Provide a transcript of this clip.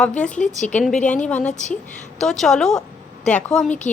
Obviously chicken biryani বানাচ্ছি। তো চলো দেখো আমি কি।